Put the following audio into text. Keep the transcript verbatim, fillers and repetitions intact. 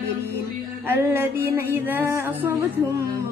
الذين إذا أصابتهم.